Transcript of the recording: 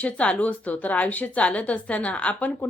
चालू असतो, तर आयुष्य चालत असताना आपण.